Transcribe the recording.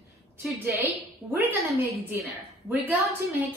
Today we're gonna make dinner. We're going to make